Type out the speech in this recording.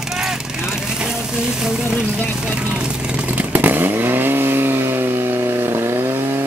Nádherné odběhy proudařů ze základny.